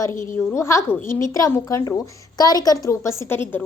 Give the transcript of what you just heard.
ಹಿರಿಯೂರು ಹಾಗೂ ಇನ್ನಿತರ ಮುಖಂಡರು, ಕಾರ್ಯಕರ್ತರು ಉಪಸ್ಥಿತರಿದ್ದರು.